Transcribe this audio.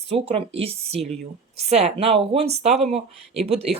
Цукром і з сіллю. Все, на огонь ставимо і.